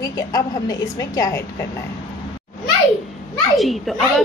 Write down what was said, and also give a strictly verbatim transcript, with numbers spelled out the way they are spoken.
कि अब हमने इसमें क्या ऐड करना है। नहीं, नहीं जी, तो अब।